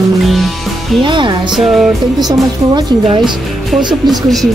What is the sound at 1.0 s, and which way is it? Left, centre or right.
Speech, right.